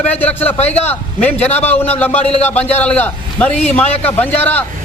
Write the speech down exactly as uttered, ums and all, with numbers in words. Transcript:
ఐదు లక్షల పైగా మేము జనాభా ఉన్నాం లంబాడీలుగా, బంజారాలుగా. మరి మా యొక్క బంజారా.